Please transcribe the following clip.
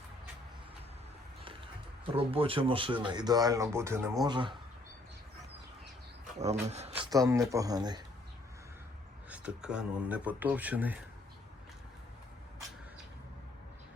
Робоча машина ідеально бути не може, але стан непоганий. Стакан вон не потовчений.